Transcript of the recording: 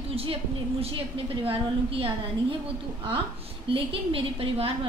मुझे अपने परिवार वालों की याद आनी है, वो तू आ, लेकिन मेरे परिवार।